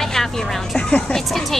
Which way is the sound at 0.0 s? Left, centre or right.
Centre.